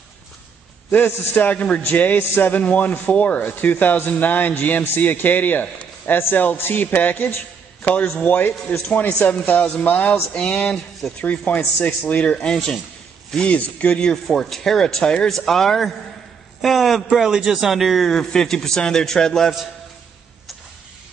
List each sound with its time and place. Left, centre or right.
0.9 s a man's voice: left
2.6 s a man's voice: left
10.3 s a man's voice: left
12.2 s a man's voice: centre
14.2 s a man's voice: centre
17.1 s a man's voice: centre